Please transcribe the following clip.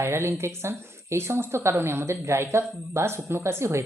Viral infection, এই সমস্ত কারণে আমাদের ড্রাই কাফ বা শুকনো কাশি হয়ে।